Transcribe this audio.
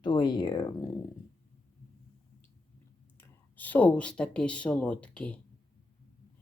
Той соус такий солодкий.